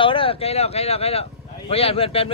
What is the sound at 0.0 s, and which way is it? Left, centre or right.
Speech, centre.